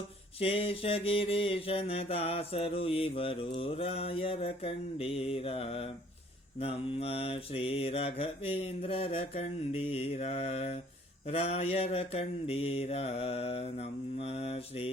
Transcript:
ಶೇಷಗಿರೀಶನ ದಾಸರು ಇವರು. ರಾಯರ ಕಂಡೀರ, ನಮ್ಮ ಶ್ರೀ ರಾಘವೇಂದ್ರರ ಕಂಡೀರ. ರಾಯರ ಕಂಡೀರ, ನಮ್ಮ ಶ್ರೀ.